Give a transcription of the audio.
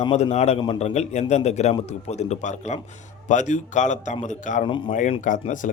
நமது நாடக மன்றங்கள் எந்தெந்த கிராமத்துக்கு போகுது என்று பார்க்கலாம். பதிவு காலதாமத காரணம் மழையின் காரணத்தால் சில.